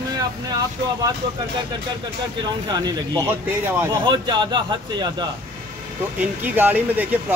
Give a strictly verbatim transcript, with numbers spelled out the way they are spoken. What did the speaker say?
में अपने आप तो आवाज़ तो कर कर कर कर कर कर ग्राउंड से आने लगी है, बहुत तेज आवाज़ आ रही है। बहुत ज़्यादा, हद से ज़्यादा। तो इनकी गाड़ी में देखिए।